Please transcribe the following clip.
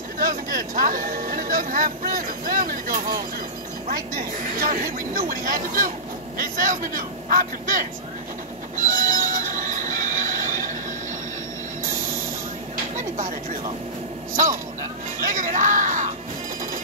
It doesn't get tired, and it doesn't have friends and family to go home to. Right then, John Henry knew what he had to do. Hey, salesman dude, I'm convinced. Let me buy that drill off. Sold. Look at it out!